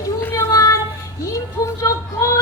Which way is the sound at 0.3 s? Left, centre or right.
Left.